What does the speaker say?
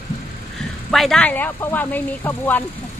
ไปได้แล้ว เพราะว่าไม่มีขบวน